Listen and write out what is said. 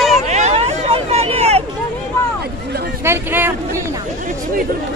عاش الملك. بالك غير بينا.